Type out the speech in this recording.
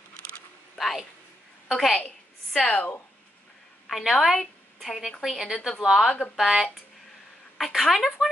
Bye. Okay, so I know I technically ended the vlog, but I kind of want